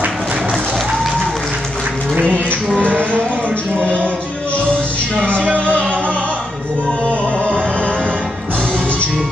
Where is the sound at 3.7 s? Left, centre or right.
Left.